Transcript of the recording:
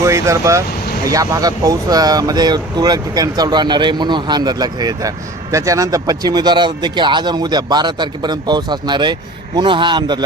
विदर्भ या भागात पाऊस म्हणजे तुरळक ठिकाणी चालू राहणार आहे, म्हणून हा अंदाज लक्षात घ्यायचा. त्याच्यानंतर पश्चिम विदर्भात देखील आज आणि उद्या 12 तारखेपर्यंत पाऊस असणार आहे, म्हणून हा अंदाज.